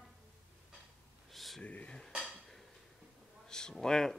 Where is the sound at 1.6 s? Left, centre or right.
Left.